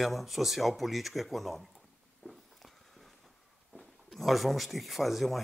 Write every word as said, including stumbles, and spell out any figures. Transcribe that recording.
Social, político e econômico. Nós vamos ter que fazer uma